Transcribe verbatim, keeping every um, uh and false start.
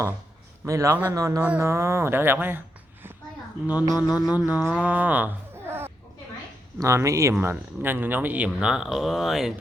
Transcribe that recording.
ไม่ร้องนะ no no no เดี๋ยวเดี๋ยวให้ no no no no no นอนไม่อิ่มอ่ะยังยังไม่อิ่มเนาะเอ้ย。